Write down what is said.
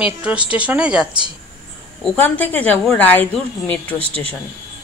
Metro স্টেশনে যাচ্ছি। ওখান থেকে যাব রায়দুর্গ মেট্রো স্টেশনে।